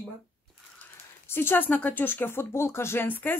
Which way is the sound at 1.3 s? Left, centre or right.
Left.